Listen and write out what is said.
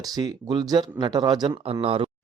గుల్జర్ నటరాజన్ అన్నారు.